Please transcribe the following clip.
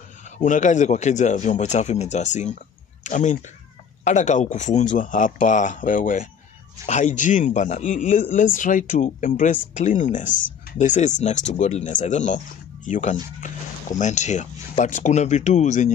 Unakaje kwa keja vyombo chafu imejaa sink? I mean, hata kaa hukufunzwa hapa wewe, hygiene bana. Let's try to embrace cleanliness. They say it's next to godliness. I don't know, you can comment here, but kuna vitu zenye.